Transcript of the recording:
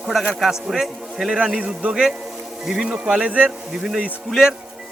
টাকার কাজ করে ছেলেরা নিজ উদ্যোগে বিভিন্ন কলেজের, বিভিন্ন স্কুলের।